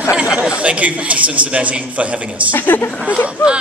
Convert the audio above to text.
Thank you to Cincinnati for having us.